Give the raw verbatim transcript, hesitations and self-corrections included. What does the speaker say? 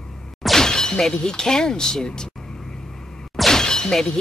Maybe he can shoot. Maybe he